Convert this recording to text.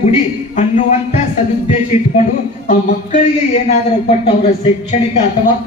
ಗುಡಿ ಅನ್ನುವಂತ ಸದುದ್ದೇಶ ಇಟ್ಕೊಂಡು ಆ ಮಕ್ಕಳಿಗೆ ಏನಾದರೂ ಕೊಟ್ಟು ಅವರ ಶೈಕ್ಷಣಿಕ ಅಥವಾ.